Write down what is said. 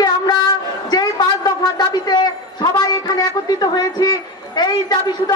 আমরা যেই 5 দফার দাবিতে সবাই এখানে একত্রিত হয়েছি, এই দাবি শুধু।